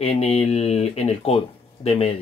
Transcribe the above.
En el codo de media.